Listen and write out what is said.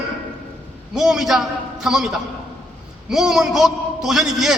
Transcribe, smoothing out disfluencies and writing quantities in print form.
모험이자 탐험이다. 모험은 곧 도전이기에.